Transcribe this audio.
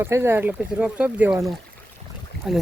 થઈ જાય એટલે પછી રોપ ચોપી દેવાનો. અને.